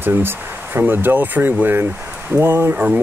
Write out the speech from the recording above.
From adultery when one or